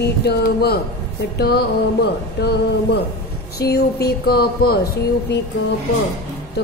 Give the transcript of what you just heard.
ટ બ, ટ અ બ, ટ અ બ. C U P ક પ, C U P ક પ. તો.